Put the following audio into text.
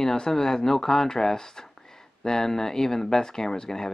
Something that has no contrast, then even the best camera is going to have